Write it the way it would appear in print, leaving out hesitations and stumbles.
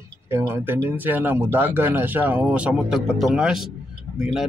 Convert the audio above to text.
Kay ang tendensya na mudaga na siya, oh, samot tagpatungas. Di na.